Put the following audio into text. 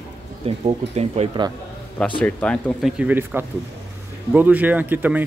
Tem pouco tempo aí pra acertar, então tem que verificar tudo. Gol do Jean aqui também.